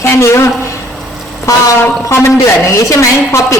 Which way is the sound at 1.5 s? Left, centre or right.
Left.